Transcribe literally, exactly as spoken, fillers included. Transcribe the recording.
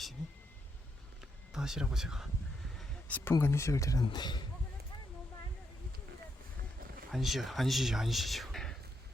또 하시라고 제가 십 분간 휴식을 드렸는데 안 쉬어, 안 쉬죠, 안 쉬죠.